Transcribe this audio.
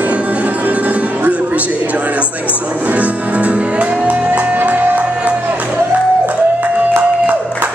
Really appreciate you joining us. Thank you so much.